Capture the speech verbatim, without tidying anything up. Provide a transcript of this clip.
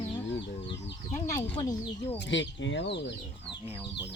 นี่เบอร์มัน ยังใหญ่กว่านี้อีกอยู่ เอกเอวเลย เอาแอลบ่